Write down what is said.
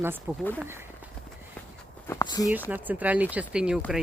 У нас погода сніжна в центральній частині України.